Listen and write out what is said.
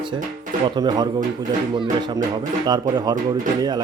প্রথমে হরগৌরী পূজাটি মন্দিরের সামনে হবে, তারপরে হরগৌরীকে নিয়ে